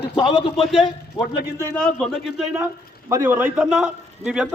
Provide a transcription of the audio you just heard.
చావకపోతే వడ్ల గింజైనా జొన్న గింజైనా మరి రైతన్నా నువ్వెంత.